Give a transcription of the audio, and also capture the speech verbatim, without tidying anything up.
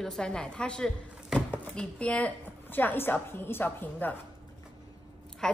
这个酸奶，它是里边这样一小瓶一小瓶的。孩。